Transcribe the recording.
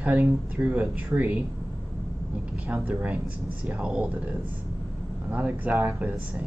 Cutting through a tree, you can count the rings and see how old it is. Not exactly the same.